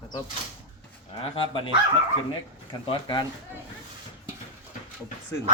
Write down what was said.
ครับ ครับบัดนี้มาขึ้นในขั้นตอนการ อบซึ่ง